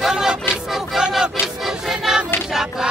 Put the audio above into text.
Konopisku, konopisku, žena muža.